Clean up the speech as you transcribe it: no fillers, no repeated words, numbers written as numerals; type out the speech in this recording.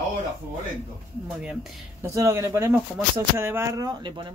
Ahora, fuego lento. Muy bien. Nosotros lo que le ponemos, como es olla de barro, le ponemos.